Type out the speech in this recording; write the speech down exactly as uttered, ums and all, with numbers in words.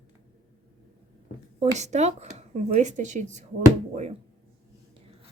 Ось так вистачить з головою.